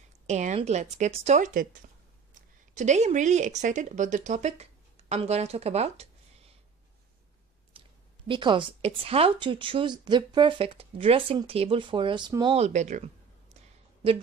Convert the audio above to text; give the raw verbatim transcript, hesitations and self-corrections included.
And let's get started. Today I'm really excited about the topic I'm gonna talk about because it's how to choose the perfect dressing table for a small bedroom. The